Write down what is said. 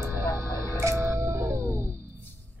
(no speech)